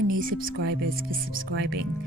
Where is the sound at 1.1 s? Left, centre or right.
Right.